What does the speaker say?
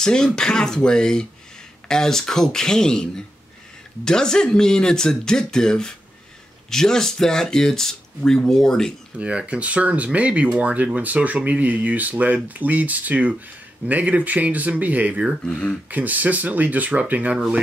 Same pathway as cocaine doesn't mean it's addictive, just that it's rewarding. Yeah, concerns may be warranted when social media use leads to negative changes in behavior, consistently disrupting unrelated